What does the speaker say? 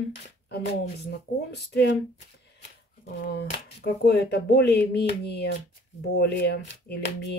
О новом знакомстве. Какое-то более-менее, более или менее.